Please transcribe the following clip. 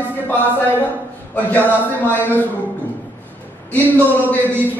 इसके पास आएगा और यहां से -√2, इन दोनों के बीच।